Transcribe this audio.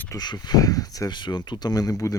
Щоб це все. Тут ми не будемо.